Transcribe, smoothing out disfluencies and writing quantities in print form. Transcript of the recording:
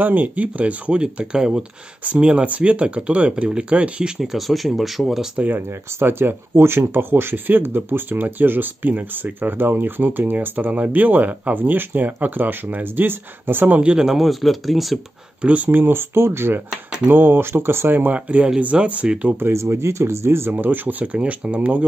И происходит такая вот смена цвета, которая привлекает хищника с очень большого расстояния. Кстати, очень похож эффект, допустим, на те же спинексы, когда у них внутренняя сторона белая, а внешняя окрашенная. Здесь, на самом деле, на мой взгляд, принцип плюс-минус тот же, но что касаемо реализации, то производитель здесь заморочился, конечно, намного